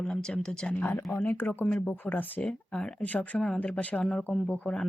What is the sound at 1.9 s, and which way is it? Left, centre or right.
Speech, left.